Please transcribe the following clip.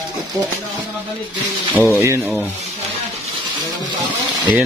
Oh, ayun oh. Ayun.